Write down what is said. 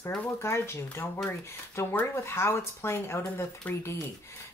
Spirit will guide you. Don't worry. Don't worry with how it's playing out in the 3D.